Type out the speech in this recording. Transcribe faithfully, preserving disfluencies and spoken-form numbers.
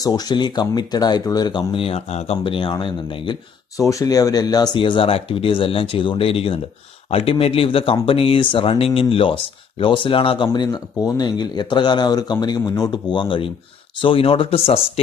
Socially committed ആയിട്ടുള്ള ഒരു company കമ്പനിയാണ് എന്നുണ്ടെങ്കിൽ സോഷ്യലി അവരെല്ലാ C S R activities എല്ലാം ചെയ്തുകൊണ്ടേയിരിക്കുന്നുണ്ട്. Ultimately, if the company is running in loss, ലോസിലാണ് ആ കമ്പനി പോകുന്നതെങ്കിൽ എത്ര കാലം ആ ഒരു കമ്പനിക്ക് മുന്നോട്ട് പോകാൻ കഴിയും? So in order to sustain.